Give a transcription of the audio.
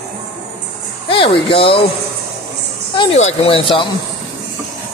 There we go. I knew I could win something.